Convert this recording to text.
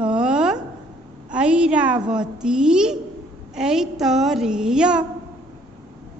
Airavati, Aitareya.